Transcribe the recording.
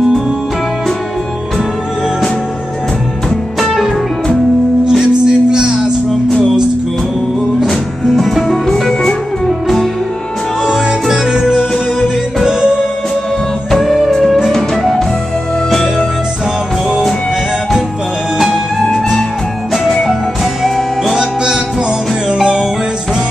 Yeah. Gypsy flies from coast to coast, knowing many lonely nights, bearing sorrow, having fun. But back home he'll always roam.